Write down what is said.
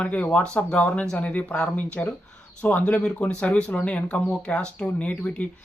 మనకి WhatsApp governance అనేది ప్రారంభించారు. సో అందులో మీరు కొన్ని సర్వీసులు ఉన్నాయి, income, caste, nativity.